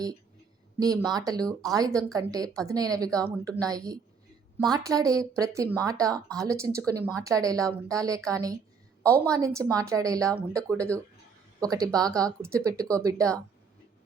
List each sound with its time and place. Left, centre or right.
0.8 s speech: centre
9.0 s a woman's voice: centre
9.3 s speech: centre